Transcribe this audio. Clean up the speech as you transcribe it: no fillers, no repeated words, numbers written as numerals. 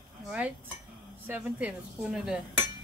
Alright, 7 tablespoons of the